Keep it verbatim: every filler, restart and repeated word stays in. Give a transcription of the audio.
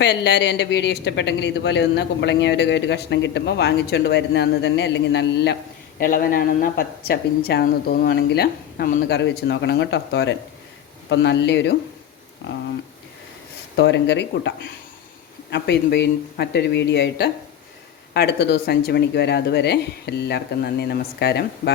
അപ്പോൾ എല്ലാവരും എന്റെ വീഡിയോ ഇഷ്ടപ്പെട്ടെങ്കിൽ ഇതുപോലെ ഒന്ന് കുമ്പളങ്ങ ഒരു ഒരു കഷ്ണം കിട്ടുമ്പോൾ വാങ്ങിച്ചുകൊണ്ട് വരുന്ന അന്ന് തന്നെ, അല്ലെങ്കിൽ നല്ല ഇളവനാണെന്ന് പച്ച പിഞ്ചാണെന്ന് തോന്നുവാണെങ്കിൽ നമ്മൊന്ന് കറി വെച്ച് നോക്കണം കേട്ടോ, തോരൻ. അപ്പം നല്ലൊരു തോരൻ കറി കൂട്ടാം. അപ്പോൾ ഇത് മറ്റൊരു വീഡിയോ ആയിട്ട് അടുത്ത ദിവസം അഞ്ച് മണിക്ക് വരാം. അതുവരെ എല്ലാവർക്കും നന്ദി, നമസ്കാരം.